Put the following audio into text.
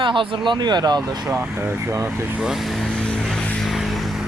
Hazırlanıyor herhalde şu an. Evet, şu an ateş var.